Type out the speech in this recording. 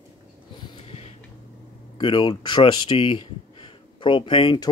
Good old trusty propane